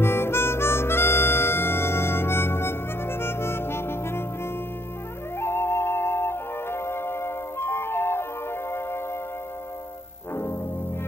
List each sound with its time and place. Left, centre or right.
0.0 s harmonica: left
5.4 s music: left